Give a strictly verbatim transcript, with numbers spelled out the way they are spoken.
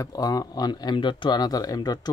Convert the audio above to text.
Uh, on M dot two, another M dot two.